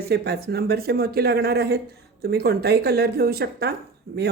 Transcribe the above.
असे 5 नंबरचे मोती लागणार आहेत. तुम्ही कोणताही कलर घेऊ शकता. मी